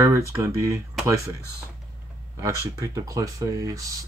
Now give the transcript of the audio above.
Favorite's gonna be Clayface. I actually picked up Clayface.